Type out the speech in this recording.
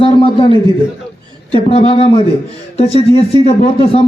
मतदान आहे तिथे त्या प्रभागामध्ये. तसेच SC बौद्ध.